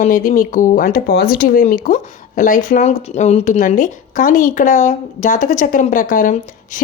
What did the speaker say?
అనేది మీకు అంటే పాజిటివే, మీకు లైఫ్ లాంగ్ ఉంటుందండి. కానీ ఇక్కడ జాతక చక్రం ప్రకారం.